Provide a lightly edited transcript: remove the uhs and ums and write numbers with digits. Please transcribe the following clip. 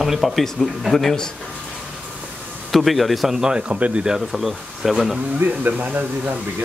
How many puppies? Good news. Too big, this one, not compared to the other fellow. 7. The mother this one bigger.